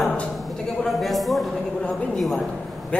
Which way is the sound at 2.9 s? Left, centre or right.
Centre.